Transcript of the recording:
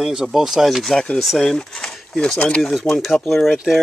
So both sides exactly the same. You just undo this one coupler right there.